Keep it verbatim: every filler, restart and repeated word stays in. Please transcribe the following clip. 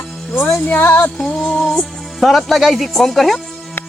ઓય ન્યા તું શરત લગાઈ છે, કોમ કરે.